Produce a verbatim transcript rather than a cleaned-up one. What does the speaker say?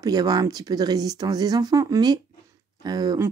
Il peut y avoir un petit peu de résistance des enfants, mais euh, on